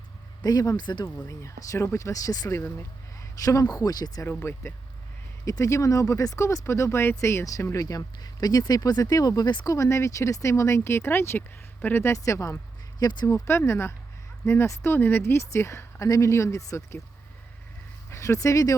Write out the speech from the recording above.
дає вам задоволення, що робить вас щасливими, що вам хочеться робити. І тоді воно обов'язково сподобається іншим людям. Тоді цей позитив обов'язково навіть через цей маленький екранчик передасться вам. Я в цьому впевнена не на 100, не на 200, а на мільйон відсотків. Що це відео